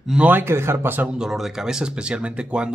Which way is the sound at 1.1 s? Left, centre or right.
Centre.